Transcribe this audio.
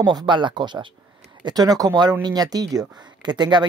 Van las cosas. Esto no es como ahora un niñatillo que tenga